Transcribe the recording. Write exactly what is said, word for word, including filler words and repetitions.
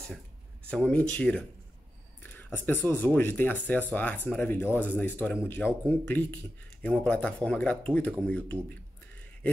Isso é uma mentira. As pessoas hoje têm acesso a artes maravilhosas na história mundial com um clique em uma plataforma gratuita como o YouTube.